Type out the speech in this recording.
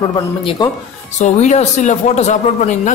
Upload பண்ண முடிஞ்சிருக்கும். So videos இல்லை ஃபோட்டோஸ் அப்லோட் பண்ணிங்கன்னா.